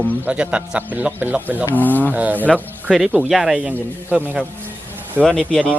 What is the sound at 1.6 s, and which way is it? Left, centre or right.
Speech, left.